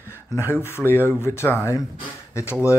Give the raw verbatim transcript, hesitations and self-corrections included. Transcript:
And hopefully over time it'll uh,